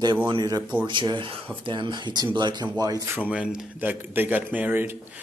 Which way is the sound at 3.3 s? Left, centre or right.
Centre.